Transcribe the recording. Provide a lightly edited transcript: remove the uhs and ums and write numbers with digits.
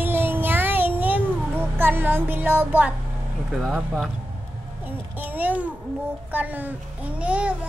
Mobilnya ini bukan mobil robot. Mobil apa? Ini bukan, ini.